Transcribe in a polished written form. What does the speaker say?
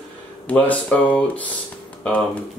Less oats.